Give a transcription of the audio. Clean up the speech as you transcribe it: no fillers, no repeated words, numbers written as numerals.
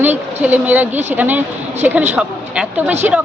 অনেক ছেলেমেয়েরা গিয়ে সেখানে সব এত বেশি।